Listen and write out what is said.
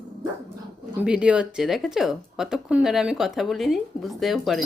Video হচ্ছে, দেখেছো কতক্ষণ ধরে আমি কথা বলিনি, বুঝতেও পারিনি।